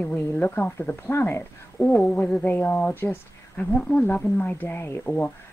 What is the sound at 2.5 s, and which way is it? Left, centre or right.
Speech, left.